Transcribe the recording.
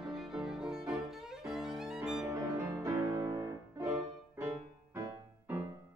(no speech)